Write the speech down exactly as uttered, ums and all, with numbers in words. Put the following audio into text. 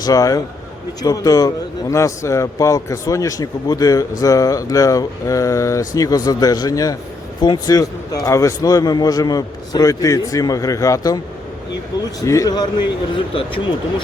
Врожаю. Тобто у нас е, палка соняшнику буде за, для е, снігозадержання функцію, Так. а весною ми можемо пройти цим агрегатом. І вийде І- дуже гарний результат. Чому? Тому